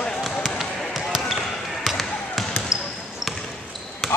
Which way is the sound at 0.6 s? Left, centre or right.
Centre.